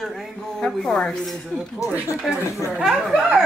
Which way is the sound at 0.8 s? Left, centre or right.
Centre.